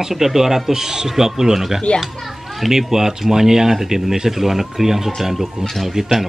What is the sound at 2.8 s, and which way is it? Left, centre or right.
Speech, centre.